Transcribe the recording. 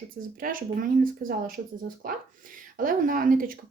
Що це за пряжа, бо мені не сказала, що це за склад. Але вона ниточка.